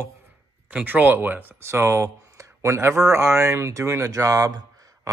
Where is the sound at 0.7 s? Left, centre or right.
Right.